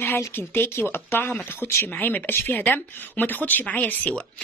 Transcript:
الكنتاكي واقطعها، ما تاخدش معايا، ما يبقاش فيها دم وما تاخدش معايا سوا.